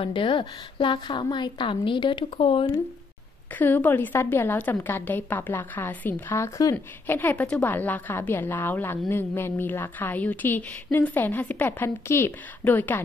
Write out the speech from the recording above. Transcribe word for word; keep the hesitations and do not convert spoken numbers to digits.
ເດີ້ ລາຄາໃໝ່ຕາມນີ້ເດີ້ທຸກຄົນ. ຄືບໍລິສັດເບຍລາວຈຳກັດໄດ້ປັບລາຄາສິນຄ້າຂຶ້ນ ເຮັດໃຫ້ປັດຈຸບັນລາຄາເບຍລາວລັງໜຶ່ງແມ່ນມີລາຄາຢູ່ທີ່ ໜຶ່ງແສນຫ້າສິບແປດພັນກີບ ໂດຍການ.